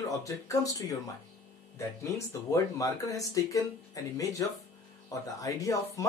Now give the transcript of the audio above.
Object comes to your mind. That means the word marker has taken an image of or the idea of.